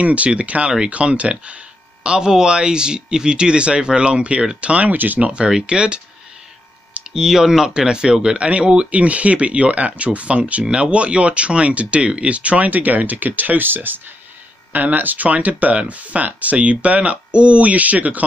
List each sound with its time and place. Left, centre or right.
0.0 s speech: right
5.3 s speech: right
7.2 s speech: centre; by 18.2 s right